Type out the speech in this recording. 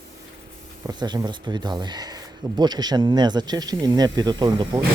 Про це ж ми розповідали. Бочки ще не зачищені, не підготовлені до.